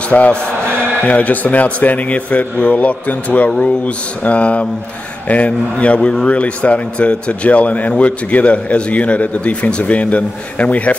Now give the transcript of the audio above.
Half, just an outstanding effort. We were locked into our rules, and we were really starting to gel and work together as a unit at the defensive end, and we have